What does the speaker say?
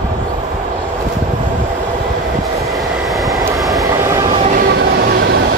(no speech)